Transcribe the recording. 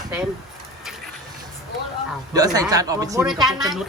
เต็ม เดี๋ยวใส่จานออกไปชิมกับพวกเจนุช